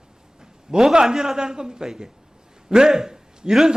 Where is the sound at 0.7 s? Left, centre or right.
Centre.